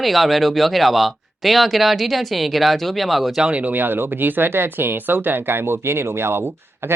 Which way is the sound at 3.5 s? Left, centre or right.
Right.